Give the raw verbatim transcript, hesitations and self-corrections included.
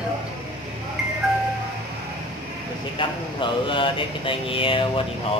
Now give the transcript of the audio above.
Mình sẽ cắm thử test cái tai nghe qua điện thoại.